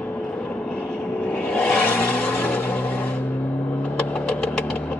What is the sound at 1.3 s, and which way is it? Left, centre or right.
Vehicle, left.